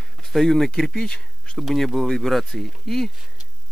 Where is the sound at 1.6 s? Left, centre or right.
Centre.